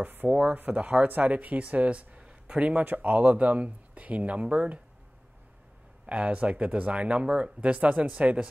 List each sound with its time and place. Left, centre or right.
0.0 s speech: right
0.3 s speech: centre
0.6 s speech: right
2.8 s speech: right
6.0 s speech: right